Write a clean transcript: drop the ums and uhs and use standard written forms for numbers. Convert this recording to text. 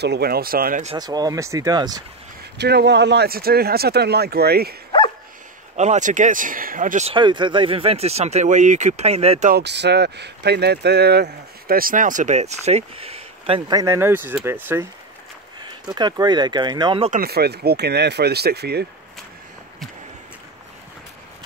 All went off silence. That's what our Misty does. Do you know what I like to do? As I don't like grey, I like to get, I just hope that they've invented something where you could paint their dogs, paint their snouts a bit, see? Paint their noses a bit, see? Look how grey they're going. No, I'm not going to walk in there and throw the stick for you.